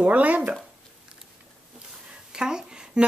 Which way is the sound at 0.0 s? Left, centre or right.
Right.